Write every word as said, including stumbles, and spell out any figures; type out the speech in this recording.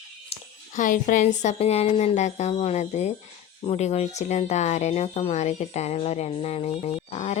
Hi friends, അപ്പോൾ ഞാനിന്ന് ഉണ്ടാക്കാൻ പോണത് മുടി കൊഴിച്ചിലും താരനും ഒക്കെ മാറി കിട്ടാനുള്ള ഒരു എണ്ണയാണ്. താരൻ.